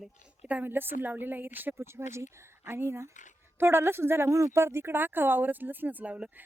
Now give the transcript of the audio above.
इथं आम्ही लसूण लावलेला आहे, इथं शेपूची भाजी आणि ना थोडा लसूण झाला म्हणून परत इकडं अख्खा वावरच लसूणच लावलं.